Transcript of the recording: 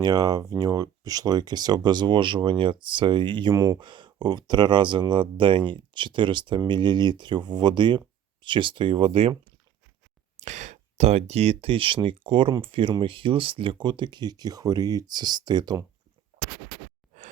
В нього пішло якесь обезвожування, це йому три рази на день 400 мл води, чистої води. Та дієтичний корм фірми Hill's для котиків, які хворіють циститом.